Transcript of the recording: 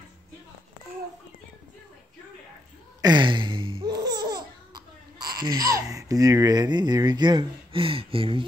Hey. You ready? Here we go. Here we go.